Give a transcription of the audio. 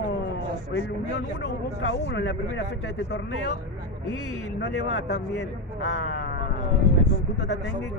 El Unión 1, Boca 1 en la primera fecha de este torneo y no le va tan bien al conjunto tatengue.